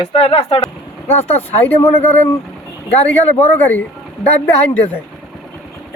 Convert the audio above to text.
রাস্তার সাইডে মনে করেন গাড়ি গেলে বড় গাড়ি ডাববে হাইনতে যায়।